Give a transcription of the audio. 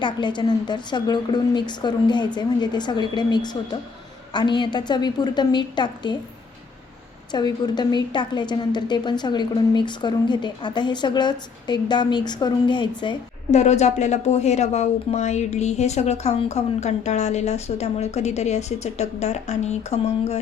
टाकल्याच्या नंतर सगळीकडून मिक्स करून घ्यायचं आहे, म्हणजे ते सगळीकडे मिक्स होतं. आणि आता चवीपुरतं मीठ टाकते. चवीपुरतं मीठ टाकल्याच्या नंतर ते पण सगळीकडून मिक्स करून घेते. आता हे सगळंच एकदा मिक्स करून घ्यायचं आहे. दररोज आपल्याला पोहे, रवा उपमा, इडली हे सगळं खाऊन खाऊन कंटाळा आलेला असतो, त्यामुळे कधीतरी असे चटकदार आणि खमंग.